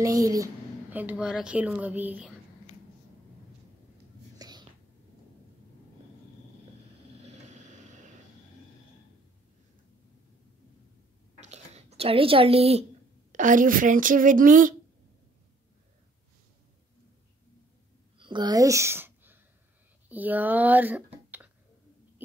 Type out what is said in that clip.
नहीं हिली, मैं दोबारा खेलूंगा अभी ये game. Charlie Charlie, are you friendship with me? Guys यार।